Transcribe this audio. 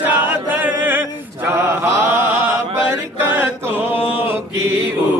चादर जहाँ बरकतों की।